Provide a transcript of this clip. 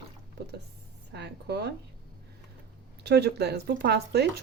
Bu da sen koy. Çocuklarınız bu pastayı